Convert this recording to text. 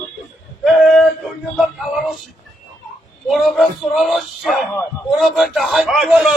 এ দুই নম্বর কালারসি ওরফে চোরারস্যা ওরফে ডাহাই।